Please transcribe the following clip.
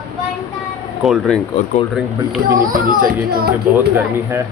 Cold drink, और cold drink बिल्कुल भी नहीं पीनी चाहिए क्योंकि बहुत गर्मी है।